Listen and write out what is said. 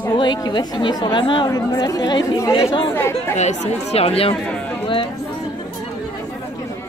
Bourré qui va signer sur la main au lieu de me la serrer si je l'attends. Ouais, ça, il tire bien. Ouais.